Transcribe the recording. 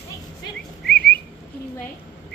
Hey, sit. Can you lay?